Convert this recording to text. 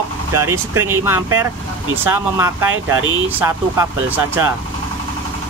Dari sekring 5 ampere bisa memakai dari satu kabel saja.